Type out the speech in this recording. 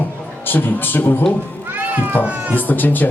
Czyli przy uchu i pa. Jest to cięcie.